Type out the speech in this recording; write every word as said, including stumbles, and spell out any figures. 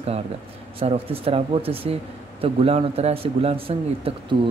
کار ده. سهار وختي چې ته راپورته سې، ته ګلانو ته راسې، ګلان څنګه وي؟ تک تور.